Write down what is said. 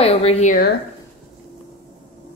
Over here.